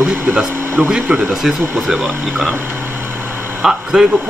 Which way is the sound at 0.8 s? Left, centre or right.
Right.